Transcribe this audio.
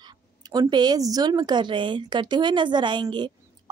उन पे जुल्म करते हुए नजर आएंगे।